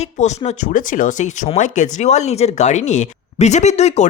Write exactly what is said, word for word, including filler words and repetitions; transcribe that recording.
প্রশ্ন ছুড়েছিল, সেই সময় কেজরিওয়াল নিজের গাড়ি নিয়ে বিজেপির দুই।